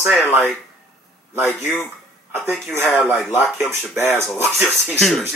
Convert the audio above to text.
Saying? Like you, I think you had like Lakim Shabazz on one of your t-shirts.